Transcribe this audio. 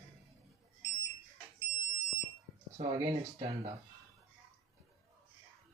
So again it's turned off.